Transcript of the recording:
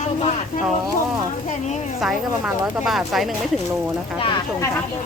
อ๋อ ไซส์ก็ประมาณ100กว่าบาท ไซส์หนึ่งไม่ถึงโลนะคะคุณผู้ชมค่ะ